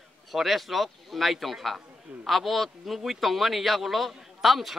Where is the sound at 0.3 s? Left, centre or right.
Centre.